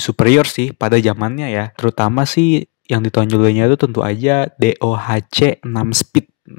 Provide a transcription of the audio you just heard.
Superior sih pada zamannya ya. Terutama sih yang ditonjolinnya itu tentu aja DOHC 6 speed.